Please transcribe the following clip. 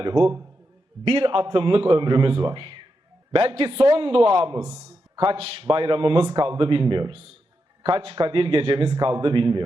Bir atımlık ömrümüz var. Belki son duamız, kaç bayramımız kaldı bilmiyoruz. Kaç Kadir gecemiz kaldı bilmiyoruz.